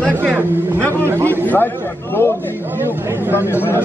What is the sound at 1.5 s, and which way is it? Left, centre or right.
Speech, left.